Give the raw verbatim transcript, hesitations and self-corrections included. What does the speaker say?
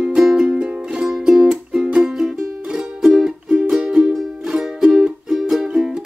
(no speech)